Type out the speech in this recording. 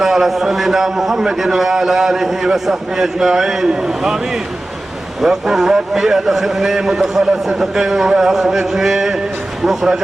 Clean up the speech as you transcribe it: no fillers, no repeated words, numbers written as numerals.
Resulina Muhammedin ve ala alihi ve sahbihi ecmaîn. Amin. Ve kul Rabbi edkhilni mudhala sıdkın ve ahriçni muhraca.